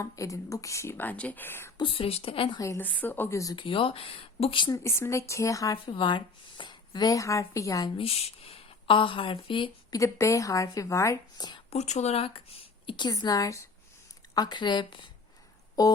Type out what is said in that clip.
Edin. Bu kişiyi bence bu süreçte en hayırlısı o gözüküyor. Bu kişinin isminde K harfi var. V harfi gelmiş. A harfi, bir de B harfi var. Burç olarak ikizler, akrep,